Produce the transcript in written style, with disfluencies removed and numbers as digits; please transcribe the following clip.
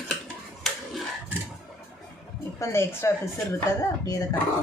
இப்போ இந்த எக்ஸ்ட்ரா பிசுறு இருக்கிறத அப்படியே அதை கட்.